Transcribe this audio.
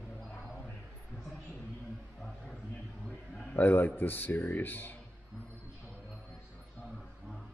I like this series.